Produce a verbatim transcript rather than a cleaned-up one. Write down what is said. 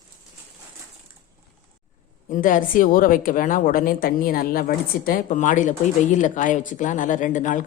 இந்த அரிசியை ஊற வைக்க வேணாம், உடனே தண்ணியை நல்லா வடிச்சிட்டேன். இப்போ மாடியில் போய் வெயிலில் காய வச்சுக்கலாம். நல்லா ரெண்டு நாள்.